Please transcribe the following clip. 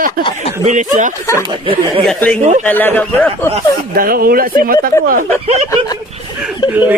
Bilis ah. Galing mo talaga, bro. Nakakula si mata ko ah.